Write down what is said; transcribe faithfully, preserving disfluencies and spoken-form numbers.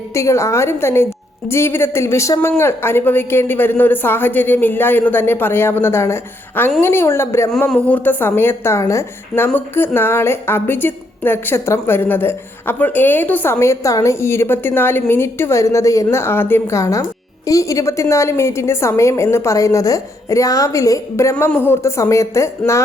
വ്യക്തികൾ ആരും തന്നെ ജീവിതത്തിൽ വിഷമങ്ങൾ അനുഭവിക്കേണ്ടി വരുന്ന ഒരു സാഹചര്യമില്ല എന്ന് തന്നെ പറയാവുന്നതാണ്. അങ്ങനെയുള്ള ബ്രഹ്മമുഹൂർത്ത സമയത്താണ് നമുക്ക് നാളെ അഭിജിത്ത് നക്ഷത്രം വരുന്നത്. അപ്പോൾ ഏതു സമയത്താണ് ഈ ഇരുപത്തിനാല് മിനിറ്റ് വരുന്നത് എന്ന് ആദ്യം കാണാം. ഈ ഇരുപത്തിനാല് മിനിറ്റിന്റെ സമയം എന്ന് പറയുന്നത് രാവിലെ ബ്രഹ്മമുഹൂർത്ത സമയത്ത്.